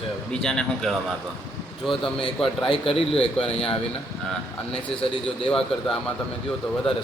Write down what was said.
બીજાને શું કહેવા માગો? જો તમે એકવાર ટ્રાય કરી લ્યો, એકવાર અહીંયા આવીને. અનનેસેસરી જો દેવા કરતાં આમાં તમે દો તો વધારે.